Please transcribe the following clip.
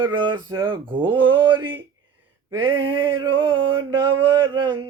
રસ ઘોરી, પહેરો નવરંગ.